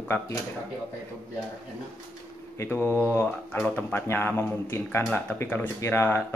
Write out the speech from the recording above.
Kaki. Satu kaki, oke, itu biar enak. Itu kalau tempatnya memungkinkan lah, tapi kalau sekira.